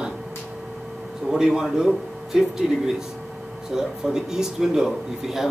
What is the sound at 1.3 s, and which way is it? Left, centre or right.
Speech, centre.